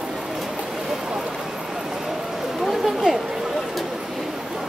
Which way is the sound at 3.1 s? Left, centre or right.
Right.